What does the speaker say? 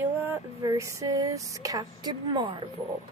Versus Captain Marvel.